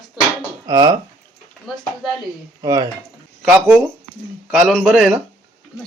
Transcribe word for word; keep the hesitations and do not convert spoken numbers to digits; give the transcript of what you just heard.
हा. मस्त झाली. होय काकू, कालवण बरं आहे ना?